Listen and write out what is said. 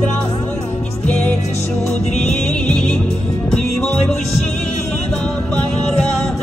Здравствуй, и встретишь у двери. Ты мой мужчина, моя радость.